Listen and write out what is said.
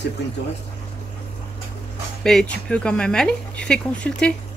C'est Pinterest. Mais tu peux quand même aller, tu fais consulter.